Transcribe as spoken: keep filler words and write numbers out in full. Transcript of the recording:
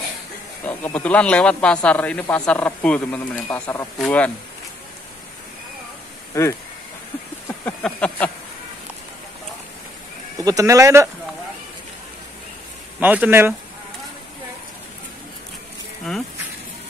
Kebetulan lewat pasar, ini pasar Rebo teman-teman, ya, pasar Reboan. Eh. Tuku cenil aja, Dok. Mau cenil? Hmm?